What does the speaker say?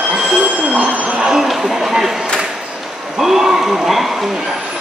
足元にご注意ください。JR 奈良線。